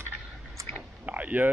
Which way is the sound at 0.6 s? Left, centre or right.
Right.